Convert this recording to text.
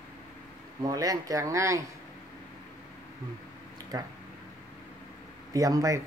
หม้อแลงแกงงาย กะเตรียมไว้